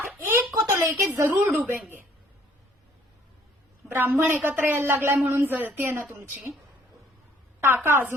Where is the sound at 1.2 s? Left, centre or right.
Right.